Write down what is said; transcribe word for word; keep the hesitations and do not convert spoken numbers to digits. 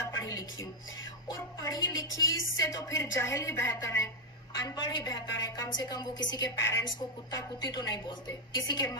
पढ़ी लिखी हूँ। और पढ़ी लिखी से तो फिर जाहिल ही बेहतर है, अनपढ़ ही बेहतर है। कम से कम वो किसी के पेरेंट्स को कुत्ता कुत्ती तो नहीं बोलते, किसी के।